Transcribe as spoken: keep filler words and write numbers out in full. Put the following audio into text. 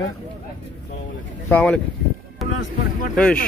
Assalomu alaykum. Xo'sh.